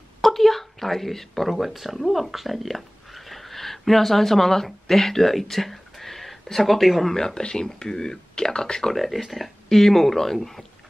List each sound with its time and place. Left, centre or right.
0.2 s a sound: centre
1.5 s speech: centre
7.2 s speech: left
8.9 s speech: centre
9.7 s speech: centre